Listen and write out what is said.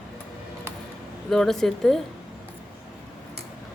இதோடு சேர்த்து.